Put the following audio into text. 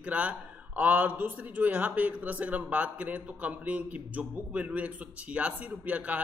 रहा है। और दूसरी जो यहाँ पे एक तरह से अगर हम बात करें तो कंपनी की जो बुक वैल्यू 186 रुपया का।